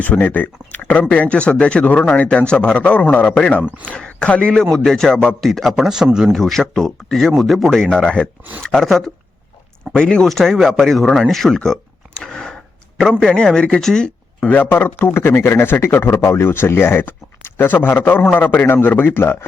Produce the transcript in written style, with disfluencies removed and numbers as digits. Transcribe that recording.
दिसून येते. ट्रम्प यांचे सध्याचे धोरण आणि त्यांचा भारतावर होणारा परिणाम खालील मुद्द्याच्या बाबतीत आपण समजून घेऊ शकतो, जे मुद्दे पुढे येणार आहेत. अर्थात पहिली गोष्ट आहे व्यापारी धोरण आणि शुल्क. ट्रम्प यांनी अमेरिकेची व्यापार तूट कमी करण्यासाठी कठोर पावले उचलली आहेत. त्याचा भारतावर होणारा परिणाम जर बघितला.